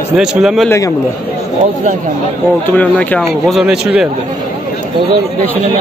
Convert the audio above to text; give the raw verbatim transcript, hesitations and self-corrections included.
Necha puldan bo'lgan bular? Oltidan kam. Olti milliondan kam. Bozor necha pul berdi? Bozor besh million.